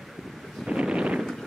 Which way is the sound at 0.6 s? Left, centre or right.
Centre.